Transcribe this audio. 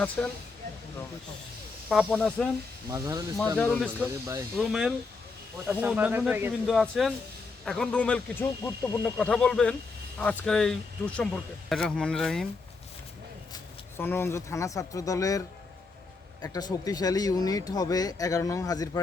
আছেন, পাপন আছেন, মাজহারুল ইসলাম রোমেল এবং অন্যান্য নেতৃবৃন্দ আছেন। এখন রোমেল কিছু গুরুত্বপূর্ণ কথা বলবেন আজকের এই ট্যুর সম্পর্কে। রহমান রহিম। চন্দ্রগঞ্জ থানা ছাত্র দলের একটা শক্তিশালী ইউনিট হবে 11 নং হাজিরপাড়া।